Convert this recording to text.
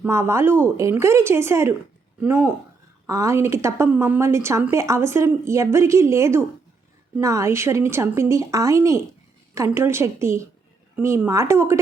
మా వాళ్ళు ఎంక్వైరీ చేశారు. నో, ఆయనకి తప్ప మమ్మల్ని చంపే అవసరం ఎవ్వరికీ లేదు. నా ఐశ్వర్యని చంపింది ఆయనే. కంట్రోల్ శక్తి, మీ మాట ఒకటే.